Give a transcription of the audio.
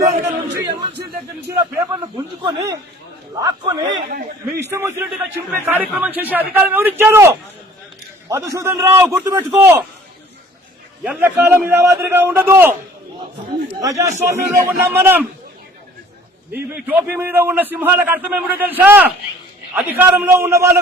దగ్గర నుంచి, ఎమ్మెల్సీ దగ్గర నుంచి ఆ పేపర్లు గుంజుకొని లాక్కొని మీ ఇష్టం వచ్చినట్టుగా చింపే కార్యక్రమం చేసే అధికారం ఎవరిచ్చారు? మధుసూదన్ రావు, గుర్తుపెట్టుకో, ఎల్లకాలం ఇలా మాదిరిగా ఉండదు. ప్రజాస్వామ్యంలో ఉన్నాం మనం. నీ మీ టోపీ మీద ఉన్న సింహాలకు అర్థమేమిటో తెలుసా? అధికారంలో ఉన్న వాళ్ళ.